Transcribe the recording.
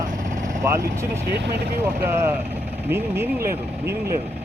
వాళ్ళు ఇచ్చిన స్టేట్మెంట్కి ఒక మీనింగ్ లేదు.